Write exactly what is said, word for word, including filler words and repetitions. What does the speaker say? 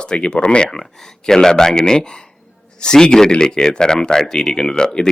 അവസ്ഥയ്ക്ക് പുറമെയാണ് കേരള ബാങ്കിനെ സി ഗ്രേഡിലേക്ക് തരം താഴ്ത്തിയിരിക്കുന്നത്. ഇത്.